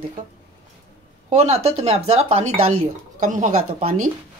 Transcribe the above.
देखो हो ना तो तुम्हें अब ज़रा पानी डाल लियो, कम होगा तो पानी।